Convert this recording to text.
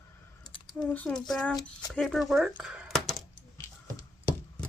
Some bad paperwork.